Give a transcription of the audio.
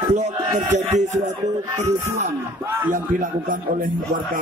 Blok terjadi suatu kerusuhan yang dilakukan oleh warga.